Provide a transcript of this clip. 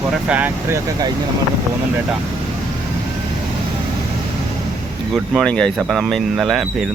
കുറേ ഫാക്ടറിയൊക്കെ കഴിഞ്ഞ് നമ്മൾക്ക് പോകുന്നുണ്ട് കേട്ടോ. Good morning guys. അപ്പോൾ നമ്മൾ ഇന്നലെ